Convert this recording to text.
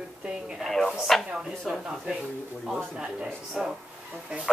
Thing at the casino and ended up not being on that day, so. Okay.